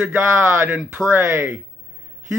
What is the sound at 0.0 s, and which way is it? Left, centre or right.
Speech, right.